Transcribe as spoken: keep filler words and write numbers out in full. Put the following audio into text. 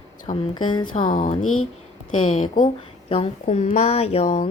점근선이 되고 영, 영.